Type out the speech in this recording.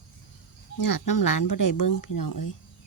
ยากนำหลานบ่ได้เบิ่งพี่น้องเอ้ย